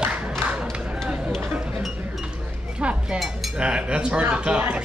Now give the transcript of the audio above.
Top that. That's hard to top.